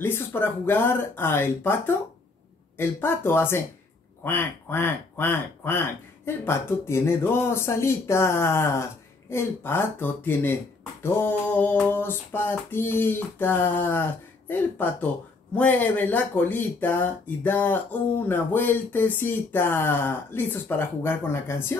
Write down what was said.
¿Listos para jugar a el pato? El pato hace cuac, cuac, cuac, cuac. El pato tiene dos alitas. El pato tiene dos patitas. El pato mueve la colita y da una vueltecita. ¿Listos para jugar con la canción?